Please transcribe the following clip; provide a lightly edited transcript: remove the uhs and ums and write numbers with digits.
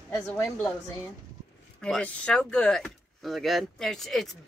As the wind blows in. It is so good. Is it good? It's